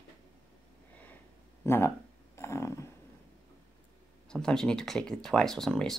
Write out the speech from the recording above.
Now, sometimes you need to click it twice for some reason.